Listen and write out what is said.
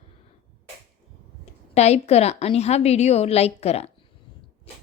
Type करा आणि हा व्हिडिओ लाईक करा.